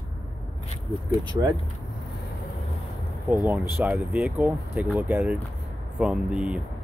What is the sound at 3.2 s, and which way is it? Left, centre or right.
Speech, centre.